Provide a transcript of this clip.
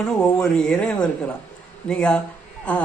ஒவ்வொரு இறைவன் இருக்கிறான். நீங்கள்.